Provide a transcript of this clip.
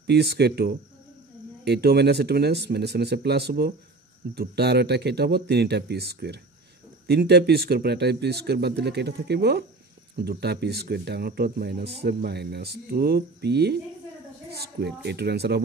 P স্কুৱেৰটো, এইটো minus, এইটো minus, minus মাইনাছে plus হ'ব। দুটা আৰু এটা কেইটা হ'ব? তিনিটা পি স্কুৱেৰ। তিনিটা পি স্কুৱেৰ পৰা এটা পি স্কুৱেৰ বাদ দিলে কেইটা থাকিব? দুটা P square. ডাঙৰটোত minus, minus two P square. এইটোৰ এনচাৰ হ'ব।